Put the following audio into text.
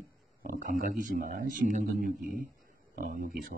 감각이지만 심근 근육이 여기서.